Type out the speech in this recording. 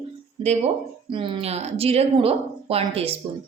দেব জিরে গুঁড়ো 1 টিস্পুন।